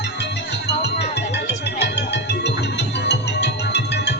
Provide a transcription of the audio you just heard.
เข้าท่าแบบนี้ใช่ไหม